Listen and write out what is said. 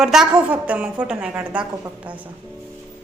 दाखव फक्त, मग फोटो नाही काढ, दाखव फक्त असं.